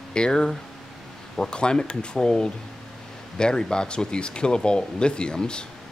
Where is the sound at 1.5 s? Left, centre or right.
Left.